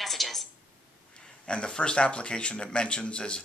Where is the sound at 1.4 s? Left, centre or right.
Left.